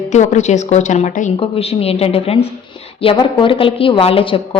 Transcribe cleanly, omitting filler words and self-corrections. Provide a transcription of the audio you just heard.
ప్రతి ఒక్కరు చేసుకోవచ్చు అనమాట. ఇంకొక విషయం ఏంటంటే ఫ్రెండ్స్, ఎవరి కోరికలకి వాళ్ళే చెప్పుకోవాలి.